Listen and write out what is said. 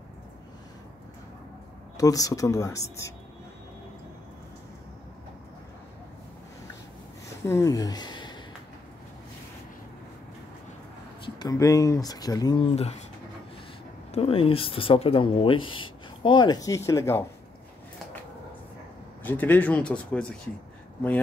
Todos soltando haste. Ai, ai. Aqui também, essa aqui é linda. Então é isso, só pra dar um oi. Olha aqui que legal. A gente vê junto as coisas aqui. Amanhã.